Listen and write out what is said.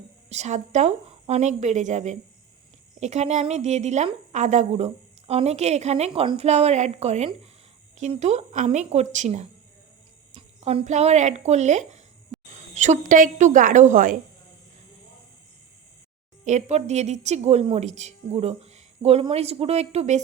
স্বাদটাও অনেক বেড়ে যাবে। এখানে আমি দিয়ে দিলাম আদা গুঁড়ো। অনেকে এখানে কর্নফ্লাওয়ার অ্যাড করেন, কিন্তু আমি করছি না। কর্নফ্লাওয়ার অ্যাড করলে স্যুপটা একটু গাঢ় হয়। এরপর দিয়ে দিচ্ছি গোলমরিচ গুঁড়ো। গোলমরিচ গুঁড়ো একটু বেশি।